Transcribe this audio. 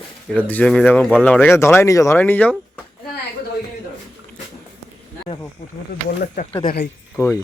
এটা দুজন মিলে এখন বললাম, এখানে ধরাই নিয়ে যাও, ধরাই নিয়ে যাও। দেখো, প্রথমত বললার চাকটা দেখাই। কই?